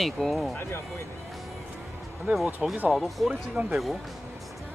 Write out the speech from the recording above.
이거. 아직 안 보이네. 근데 뭐 저기서 와도 꼬리 찍으면 되고.